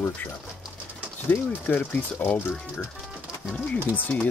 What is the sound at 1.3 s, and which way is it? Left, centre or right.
Speech, left.